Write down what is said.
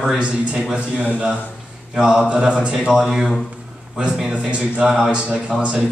Memories that you take with you, and you know, I'll definitely take all you with me and the things we've done. Obviously, like Kellen said, you